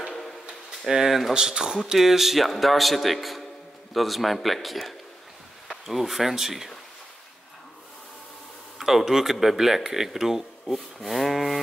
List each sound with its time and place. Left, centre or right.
0.8 s speech: centre
1.3 s speech: centre
8.7 s speech: centre